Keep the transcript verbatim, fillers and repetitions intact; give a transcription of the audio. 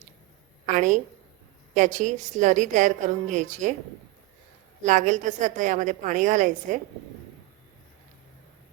आणि याची स्लरी तयार करून घ्यायची आहे. लागेल तसं आता यामध्ये पाणी घालायचं आहे.